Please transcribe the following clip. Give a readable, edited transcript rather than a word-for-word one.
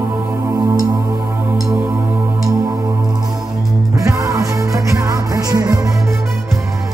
Rád, tak rád bych žil.